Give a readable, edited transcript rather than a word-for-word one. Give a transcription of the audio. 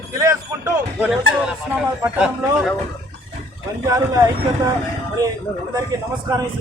తెలియజేసుకుంటూ హుస్నాబాద్ పట్టణంలో బంజారుల ఐక్యత మరి అందరికీ నమస్కారం.